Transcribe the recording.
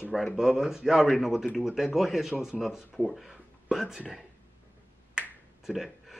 Right above us. Y'all already know what to do with that. Go ahead and show us some love and support. But today,